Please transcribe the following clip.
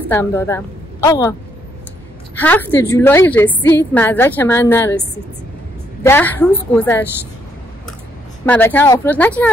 دادم. آقا 7 جولای رسید، مدرک من نرسید. 10 روز گذشت، مدرک آپلود نکرد.